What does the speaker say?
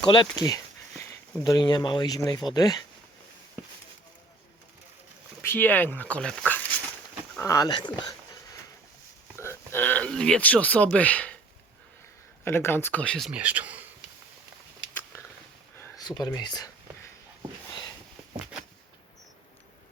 Kolebki w Dolinie Małej Zimnej Wody. Piękna kolebka. Ale dwie, trzy osoby elegancko się zmieszczą. Super miejsce.